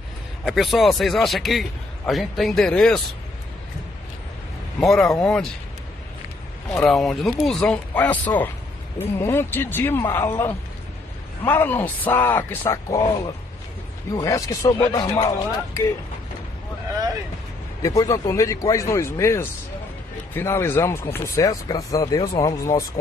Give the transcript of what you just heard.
Aí, pessoal, vocês acham que a gente tem endereço? Mora onde? Mora onde? No busão. Olha só. Um monte de mala. Mala não, saco e sacola. E o resto que sobrou das malas, né? Porque depois de uma turnê de quase 2 meses, finalizamos com sucesso, graças a Deus, honramos o nosso